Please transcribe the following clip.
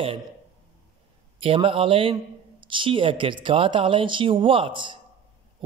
ئێمە ئەڵێن چی ئەکرد، کەواتە ئەڵێن چی؟ What.